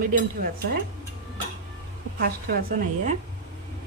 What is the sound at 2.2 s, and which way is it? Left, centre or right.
Speech, right.